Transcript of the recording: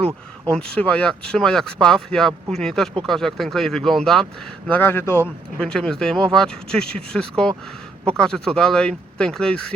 On trzyma jak spaw. Ja później też pokażę, jak ten klej wygląda. Na razie to będziemy zdejmować, czyścić wszystko. Pokażę, co dalej. Ten klej.